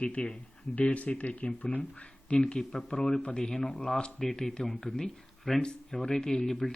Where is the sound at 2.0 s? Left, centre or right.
Left.